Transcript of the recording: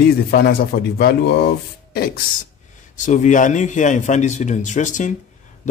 This is the final answer for the value of x. So if you are new here and find this video interesting,